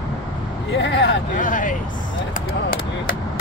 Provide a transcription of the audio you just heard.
Yeah, dude. Nice. Let's go, dude.